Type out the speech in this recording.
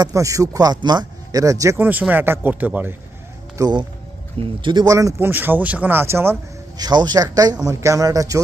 আত্মা সূক্ষ্ম আত্মা, এরা যে কোনো সময় অ্যাটাক করতে পারে। তো যদি বলেন কোন সাহস এখন আছে আমার, সাহস একটাই, আমার ক্যামেরাটা চলছে।